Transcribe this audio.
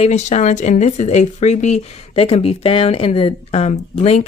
Savings Challenge, and this is a freebie that can be found in the link.